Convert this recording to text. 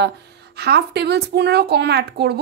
Half table স্পুনেরও কম add করব।